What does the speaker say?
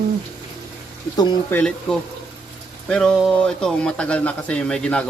Itong pellet ko. Pero ito matagal na kasi may ginagawa.